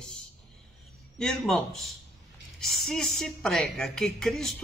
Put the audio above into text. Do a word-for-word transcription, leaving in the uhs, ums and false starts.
Irmãos, se se prega que Cristo